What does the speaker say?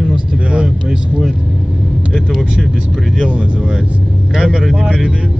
У нас такое происходит. Это вообще беспредел называется. Камера не передает.